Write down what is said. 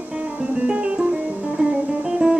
(no speech)